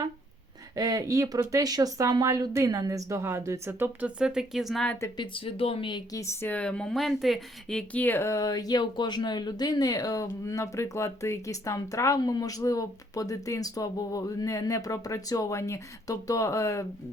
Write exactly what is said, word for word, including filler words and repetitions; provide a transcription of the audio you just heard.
Е, І про те, що сама людина не здогадується. Тобто це такі, знаєте, підсвідомі якісь е, моменти, які е, є у кожної людини, е, наприклад, якісь там травми, можливо, по дитинству або не, не пропрацьовані. Тобто е,